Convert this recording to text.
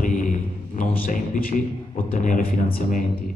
Non semplici ottenere finanziamenti.